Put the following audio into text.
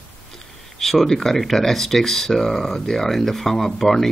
So the characteristics, they are in the form of burning.